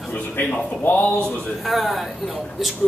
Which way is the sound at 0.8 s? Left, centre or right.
Left.